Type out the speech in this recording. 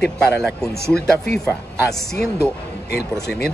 Para la consulta FIFA, haciendo el procedimiento.